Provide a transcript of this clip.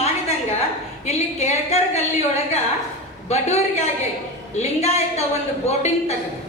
ಆಗಿದಂಗ ಇಲ್ಲಿ ಕೇಳ್ಕರ್ ಗಲ್ಲಿಯೊಳಗ ಬಡವರಿಗಾಗಿ ಲಿಂಗಾಯತ ಒಂದು ಬೋರ್ಡಿಂಗ್ ತೆಗೆದು.